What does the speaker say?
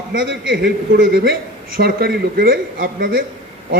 আপনাদেরকে হেল্প করে দেবে সরকারি লোকেরাই আপনাদের।